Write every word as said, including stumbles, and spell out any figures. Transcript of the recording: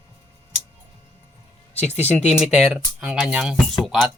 sixty centimeter ang kanyang sukat.